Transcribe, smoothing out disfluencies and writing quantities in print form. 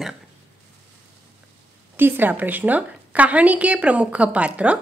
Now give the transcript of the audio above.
तीसरा प्रश्न, कहानी के प्रमुख पात्र।